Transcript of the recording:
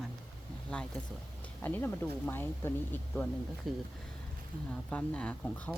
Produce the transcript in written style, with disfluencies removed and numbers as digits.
ลายจะสวย อันนี้เรามาดูไม้ตัวนี้อีกตัวหนึ่งก็คือ ความหนาของเขา